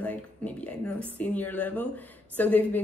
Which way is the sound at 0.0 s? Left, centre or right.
Centre.